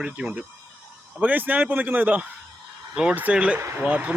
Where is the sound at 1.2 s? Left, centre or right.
Right.